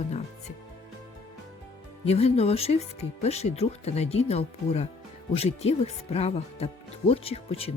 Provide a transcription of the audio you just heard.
Виконавці. Євген Новашевський – перший друг та надійна опора у життєвих справах та творчих починаннях.